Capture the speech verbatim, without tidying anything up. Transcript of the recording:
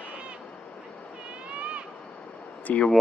Do you